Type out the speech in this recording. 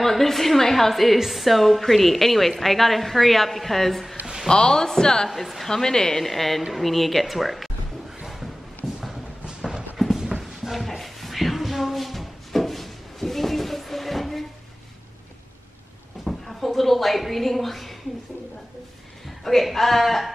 Want this in my house. It is so pretty. Anyways, I gotta hurry up because all the stuff is coming in and we need to get to work. Okay, I don't know. Do you think these books look good in here? Have a little light reading while you're using the bathroom. Okay,